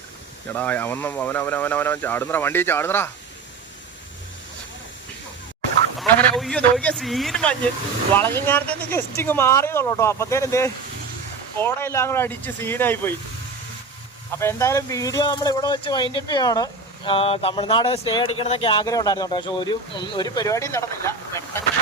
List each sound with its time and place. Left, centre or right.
0.5 s speech: centre
6.0 s a man's voice: centre
14.3 s speech: centre